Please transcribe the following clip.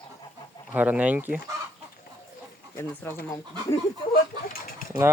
Гарненькі. Я не сразу мамку. На.